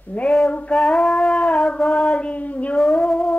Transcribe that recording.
Meu cavalinho.